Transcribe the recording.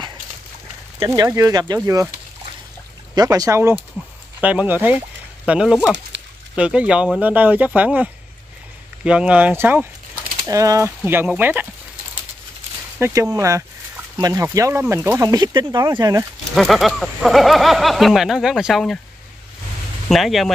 Tránh vỏ dưa gặp vỏ dừa rất là sâu luôn. Đây mọi người thấy là nó lún không? Từ cái giò mình lên đây chắc khoảng gần 1 mét á. Nói chung là mình học dấu lắm, mình cũng không biết tính toán sao nữa. Nhưng mà nó rất là sâu nha. Nãy giờ mình.